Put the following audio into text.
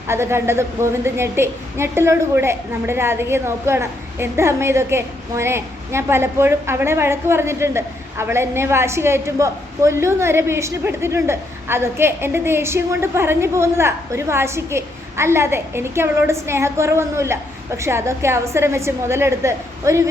അത് കണ്ടതും ഗോവിന്ദ് ഞെട്ടി. ഞെട്ടലോടുകൂടെ നമ്മുടെ രാധികയെ നോക്കുകയാണ്. എന്താ അമ്മ ഇതൊക്കെ? മോനെ, ഞാൻ പലപ്പോഴും അവളെ വഴക്ക് പറഞ്ഞിട്ടുണ്ട്. അവളെന്നെ വാശി കയറ്റുമ്പോൾ കൊല്ലൂന്ന് വരെ ഭീഷണിപ്പെടുത്തിയിട്ടുണ്ട്. അതൊക്കെ എന്റെ ദേഷ്യം കൊണ്ട് പറഞ്ഞു പോകുന്നതാ ഒരു വാശിക്ക്. അല്ലാതെ എനിക്ക് അവളോട് സ്നേഹക്കുറവൊന്നുമില്ല. പക്ഷെ അതൊക്കെ അവസരം വെച്ച് മുതലെടുത്ത് ഒരു